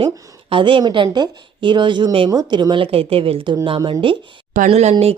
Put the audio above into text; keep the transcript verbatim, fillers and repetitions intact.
అదేమిటంటే ఈరోజు మేము తిరుమలకైతే వెళ్తున్నామండి. పనులన్నీ.